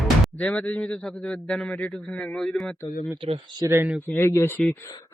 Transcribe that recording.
જય માતાજી મિત્રો, સ્વાગત છે બધાને મારી યુટ્યુબ ચેનલ નોંધમાં. તો જો મિત્રો, શિરાઈનું આવી ગયા છે.